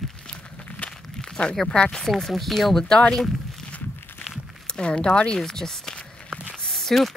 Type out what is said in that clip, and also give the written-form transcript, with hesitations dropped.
So out here practicing some heel with Dottie. And Dottie is just super